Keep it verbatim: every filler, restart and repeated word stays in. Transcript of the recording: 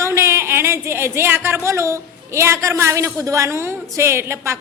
ને એણે જે જે આકાર બોલું એ આકારમાં આવીને કૂદવાનું છે, એટલે.